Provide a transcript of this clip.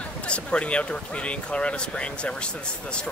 Supporting the outdoor community in Colorado Springs ever since the store.